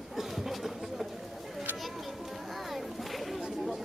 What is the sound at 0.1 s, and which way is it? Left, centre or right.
Chatter, centre.